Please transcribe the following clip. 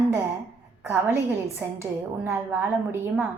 அந்த கவலைகளில் சென்று உன்னால் வாழ முடியுமா?